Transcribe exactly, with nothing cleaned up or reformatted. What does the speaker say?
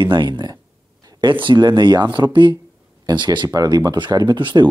Να είναι. Έτσι λένε οι άνθρωποι, εν σχέση παραδείγματος χάρη με τους θεούς.